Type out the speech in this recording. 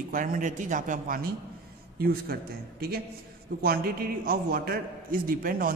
Requirement रहती है जहाँ पे हम पानी यूज़ करते हैं, ठीक है। तो quantity of water is depend on।